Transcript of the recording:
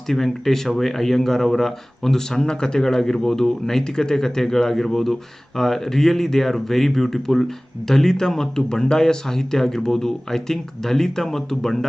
ವೆಂಕಟೇಶ್ ಅಯ್ಯಂಗಾರ್ ಅವರ ಒಂದು ಸಣ್ಣ ಕಥೆಗಳಾಗಿರ್ಬೋದು, ನೈತಿಕತೆ ಕಥೆಗಳಾಗಿರ್ಬೋದು, really they are very beautiful. ದಲಿತ ಮತ್ತು ಬಂಡಾಯ ಸಾಹಿತ್ಯ ಆಗಿರ್ಬೋದು. I think ದಲಿತ ಮತ್ತು ಬಂಡಾಯ.